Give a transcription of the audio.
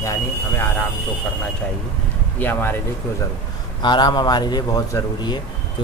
यानी हमें आराम क्यों करना चाहिए, ये हमारे लिए क्यों ज़रूरी। आराम हमारे लिए बहुत ज़रूरी है।